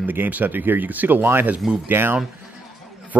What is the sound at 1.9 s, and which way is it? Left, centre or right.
Speech, right.